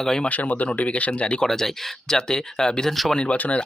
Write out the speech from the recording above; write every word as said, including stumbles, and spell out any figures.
আগামী মাসের মধ্যে নোটিফিকেশান জারি করা যায়, যাতে বিধানসভা নির্বাচনের।